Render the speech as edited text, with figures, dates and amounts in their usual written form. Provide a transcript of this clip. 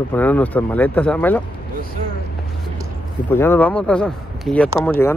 A poner nuestras maletas, ¿eh, Milo? Yes, sir. Y pues ya nos vamos, raza. Aquí ya estamos llegando.